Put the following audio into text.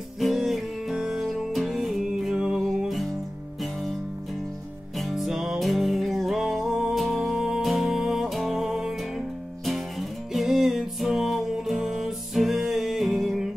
Thing that we know, it's all wrong. It's all the same.